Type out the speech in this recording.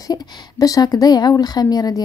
باش هكذا يعاون الخميره ديال.